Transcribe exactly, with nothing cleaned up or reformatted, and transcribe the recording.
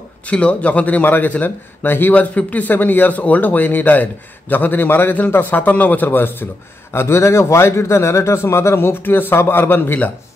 ছিল যখন তিনি মারা গেছিলেন? না, he was fifty seven years old when he died. যখন তিনি মারা গেছিলেন, তার সাতান্ন বছর বয়স ছিল। আর দুই দাগে, why did the narrator's mother move to a suburban villa?